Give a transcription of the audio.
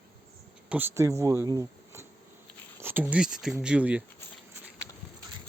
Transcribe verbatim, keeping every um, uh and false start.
Пустий вулик, ну, штук двісті тих бджіл є.